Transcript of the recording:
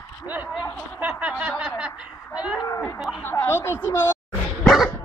Toto si mal.